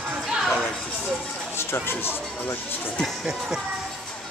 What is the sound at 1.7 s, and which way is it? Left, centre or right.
Speech, left.